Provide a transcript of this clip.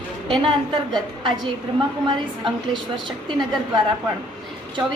એના અંતર્ગત આજે બ્રહ્માકુમારીઝ અંકલેશ્વર શક્તિનગર દ્વારા પણ 24.